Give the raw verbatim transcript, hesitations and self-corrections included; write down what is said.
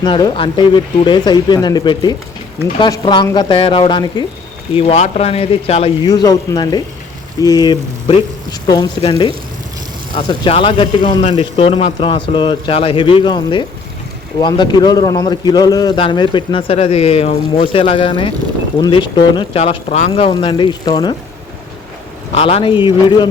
అంటే ఇవి two days అయిపోయిందండి పెట్టి. ఇంకా స్ట్రాంగ్గా తయారవడానికి ఈ వాటర్ అనేది చాలా యూజ్ అవుతుందండి ఈ బ్రిక్ స్టోన్స్ కండి. అసలు చాలా గట్టిగా ఉందండి స్టోన్ మాత్రం, అసలు చాలా హెవీగా ఉంది. వంద కిలోలు రెండు వందల కిలోలు దాని మీద పెట్టినా సరే అది మోసేలాగానే ఉంది స్టోన్. చాలా స్ట్రాంగ్గా ఉందండి ఈ స్టోన్. అలానే ఈ వీడియో.